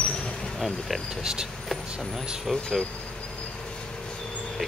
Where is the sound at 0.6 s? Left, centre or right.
Centre.